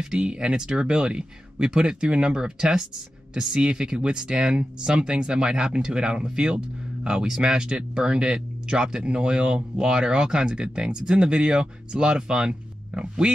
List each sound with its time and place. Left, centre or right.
0.0 s speech: centre